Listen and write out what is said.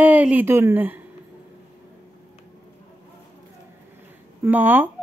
والد. ما.